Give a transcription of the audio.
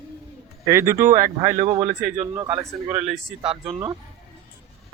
এই দুটো এক ভাই নেবো বলেছে, এই জন্য কালেকশন করে এসেছি তার জন্য।